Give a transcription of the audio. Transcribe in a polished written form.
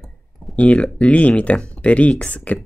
Il limite per x che